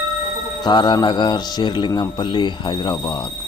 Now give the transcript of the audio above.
Taranagar, Serilingampally, Hyderabad.